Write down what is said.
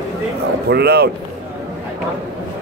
I'll put it out.